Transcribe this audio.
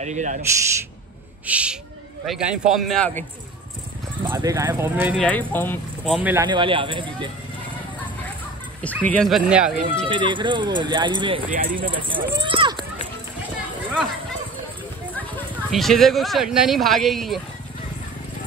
भाई गाय फॉर्म में आ गई। बातें गाय फॉर्म में नहीं आई, फॉर्म में लाने वाले आ गए पीछे। एक्सपीरियंस बंदे आ गए पीछे। देख रहे हो वो लियारी में बैठने वाले। पीछे से कुछ चढ़ना नहीं, भागेगी ये।